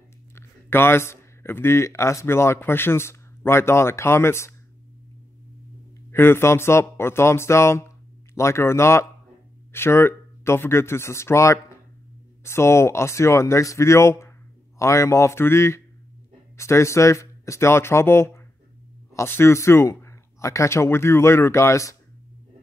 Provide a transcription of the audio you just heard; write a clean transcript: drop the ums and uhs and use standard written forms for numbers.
Guys, if you need to ask me a lot of questions, write down in the comments. Hit a thumbs up or thumbs down, like it or not, share it, don't forget to subscribe. So I'll see you on the next video. I am off duty. Stay safe and stay out of trouble. I'll see you soon. I'll catch up with you later, guys.